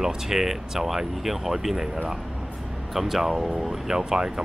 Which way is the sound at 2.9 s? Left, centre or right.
Centre.